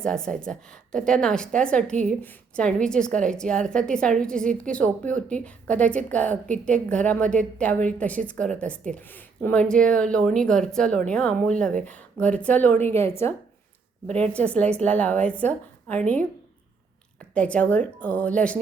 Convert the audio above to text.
असायचा. तर त्या नाश्त्यासाठी सँडविचेस करायची. अर्थात ती सँडविचेस इतकी सोपी होती, कदाचित कित्येक घरामध्ये त्यावेळी तशीच करत असतील. म्हणजे लोणी, घरचं लोणी हां, अमूल नव्हे, घरचं लोणी घ्यायचं, ब्रेडच्या स्लाईसला लावायचं आणि त्याच्यावर लसणी.